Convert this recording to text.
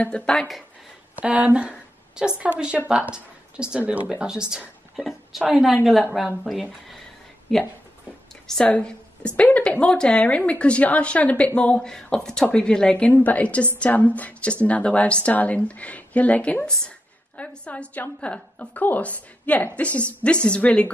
The back just covers your butt just a little bit. I'll just try and angle that round for you. Yeah, so it's been a bit more daring because you are showing a bit more of the top of your legging, but it just another way of styling your leggings. Oversized jumper, of course. Yeah, this is really